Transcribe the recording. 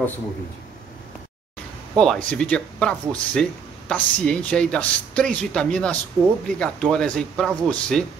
Próximo vídeo. Olá, esse vídeo é para você tá ciente aí das três vitaminas obrigatórias aí para você.